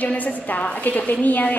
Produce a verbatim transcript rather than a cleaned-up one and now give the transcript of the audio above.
Yo necesitaba, que yo tenía de